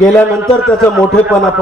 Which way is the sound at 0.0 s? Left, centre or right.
Centre.